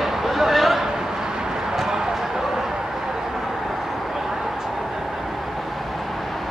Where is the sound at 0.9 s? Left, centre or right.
Right.